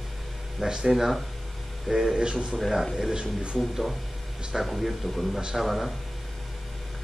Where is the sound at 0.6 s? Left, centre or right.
Centre.